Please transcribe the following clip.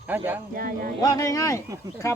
ยัง ว่าง่ายๆขับ